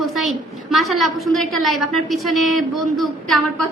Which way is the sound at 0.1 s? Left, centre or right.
Centre.